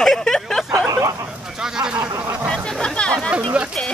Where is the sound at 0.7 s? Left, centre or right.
Right.